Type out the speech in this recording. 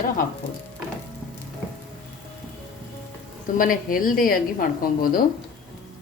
ಹಾಕ್ಬೋದು. ತುಂಬಾ ಹೆಲ್ದಿಯಾಗಿ ಮಾಡ್ಕೊಬೋದು.